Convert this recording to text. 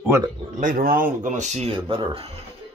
Well, later on we're gonna see it better.